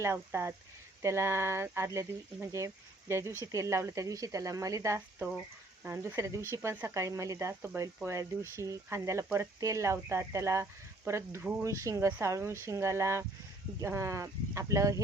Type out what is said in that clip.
लावतात त्याला. आदल्या म्हणजे ज्या दिवशी तेल लावलं त्या दिवशी त्याला मलिदा असतो. दुसऱ्या दिवशी पण सकाळी मलिदा असतो. बैलपोळ्या दिवशी खांद्याला परत तेल लावतात, त्याला परत धुवून शिंग साळून शिंगाला आपलं हे.